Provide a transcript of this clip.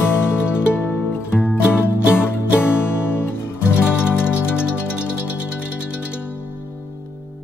(no speech)